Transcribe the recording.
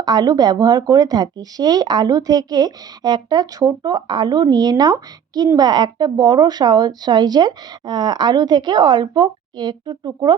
আলু ব্যবহার করে থাকি। সেই আলু থেকে একটা ছোট আলু নিয়ে নাও, কিংবা একটা বড় সাইজের আলু থেকে অল্প একটু টুকরো।